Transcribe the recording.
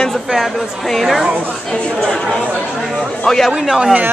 Ken's a fabulous painter. Oh yeah, we know him.